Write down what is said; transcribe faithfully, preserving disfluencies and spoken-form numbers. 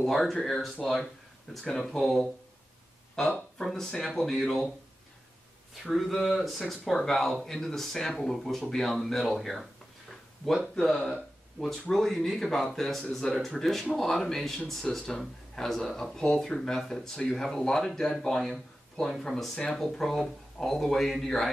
Larger air slug that's gonna pull up from the sample needle through the six port valve into the sample loop, which will be on the middle here. What the, what's really unique about this is that a traditional automation system has a, a pull-through method, so you have a lot of dead volume pulling from a sample probe all the way into your